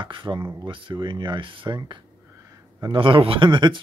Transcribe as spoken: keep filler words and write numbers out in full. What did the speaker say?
From Lithuania, I think. Another one that's